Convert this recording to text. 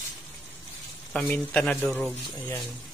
Paminta na durog. Ayan.